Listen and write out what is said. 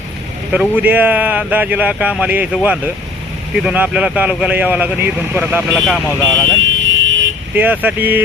तर उद्या दाजीला कामाला यायचं वांद, तिथून आपल्याला तालुक्याला यावं लागेल, इथून परत आपल्याला कामावर जावं लागेल. त्यासाठी.